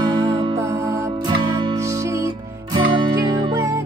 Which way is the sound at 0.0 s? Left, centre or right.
Centre.